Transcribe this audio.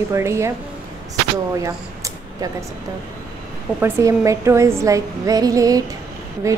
पड़ रही है। सो या क्या कर सकते हैं। ऊपर से ये metro is like very late, way।